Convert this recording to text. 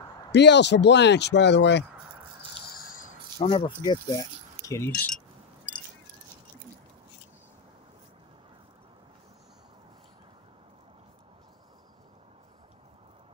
BL's for Blanche, by the way. Don't ever forget that, kiddies.